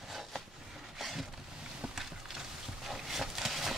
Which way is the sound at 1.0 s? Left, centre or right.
Centre.